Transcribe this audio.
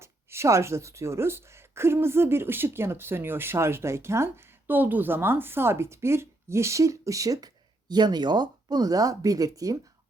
Şarjda tutuyoruz. Kırmızı bir ışık yanıp sönüyor şarjdayken. Dolduğu zaman sabit bir yeşil ışık yanıyor. Bunu da belirteyim.